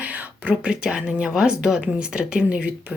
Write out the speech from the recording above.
Про притягнення вас до адміністративної відповідальності.